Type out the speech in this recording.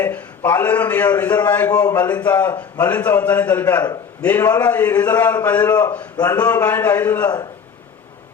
పాలేరు రిజర్వాయర్కు మళ్లించవచ్చని తెలిపారు. దీనివల్ల ఈ రిజర్వాయర్ పరిధిలో 2.5.